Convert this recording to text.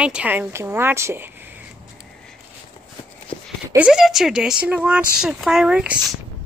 Nighttime, you can watch it. Is it a tradition to watch the fireworks?